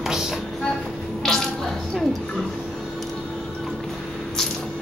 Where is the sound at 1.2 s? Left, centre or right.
Centre.